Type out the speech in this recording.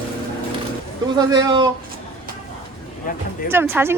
또 사세요. 좀 자신.